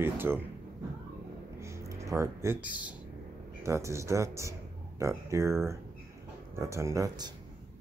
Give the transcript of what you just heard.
To part bits. That is that, that there, that and that.